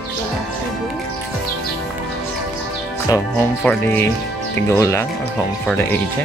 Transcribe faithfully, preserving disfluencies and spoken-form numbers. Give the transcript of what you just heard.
So, home for the Tigulang or home for the aged.